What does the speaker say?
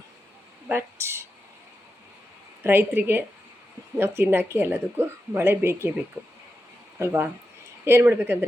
But ರೈತರಿಗೆ ನಾವು ತಿನ್ನೋಕ್ಕೆ ಎಲ್ಲದಕ್ಕೂ ಮಳೆ ಬೇಕೇ ಬೇಕು ಅಲ್ವಾ? ಏನು ಮಾಡಬೇಕಂದ್ರೆ.